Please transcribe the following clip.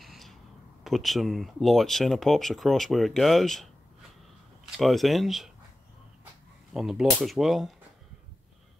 Put some light centre pops across where it goes, both ends, on the block as well.